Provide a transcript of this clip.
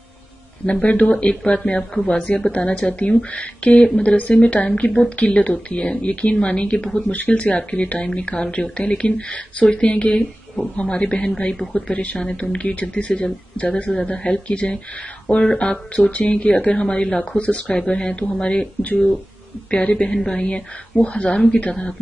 Number 2, एक बात मैं आपको वाज़ेह बताना चाहती हूँ कि मदरसे में टाइम की बहुत किल्लत होती है। यकीन मानिए कि बहुत मुश्किल से आपके लिए टाइम निकाल रहे होते हैं, लेकिन सोचते हैं कि हमारे बहन भाई बहुत परेशान हैं तो उनकी जल्दी से जल्द ज़्यादा से ज़्यादा हेल्प की जाए। और आप सोचें कि अगर हमारे लाखों सब्सक्राइबर हैं तो हमारे जो प्यारे बहन भाई हैं वो हज़ारों की तादाद।